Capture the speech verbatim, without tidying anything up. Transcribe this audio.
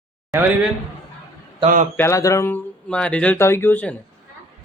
હેવાની બેન, તો પહેલા ધોરણમાં રિઝલ્ટ આવી ગયું છે ને?